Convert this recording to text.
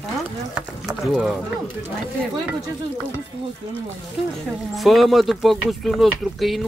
Doamne. Voi faceți-o după gustul vostru, eu nu mă. Fă, mă, după gustul nostru, că ei nu.